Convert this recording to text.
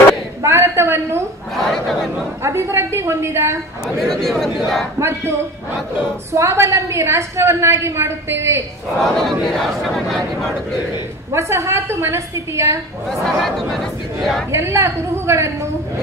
ಭಾರತವನ್ನು ಅಭಿವೃದ್ಧಿ ಹೊಂದಿದ ಮತ್ತು ಸ್ವಾವಲಂಬಿ ರಾಷ್ಟ್ರವನ್ನಾಗಿ ಮಾಡುತ್ತೇವೆ. ವಸಾಹತು ಮನಸ್ಥಿತಿಯ ಎಲ್ಲ ಕುರುಹುಗಳನ್ನು.